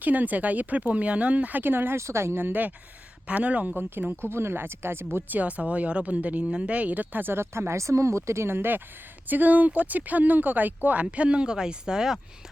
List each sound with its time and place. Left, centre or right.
0.0 s speech: right
2.0 s speech: right
2.4 s speech: right
3.2 s speech: right
3.8 s speech: right
5.3 s speech: right
7.7 s speech: right
11.0 s speech: right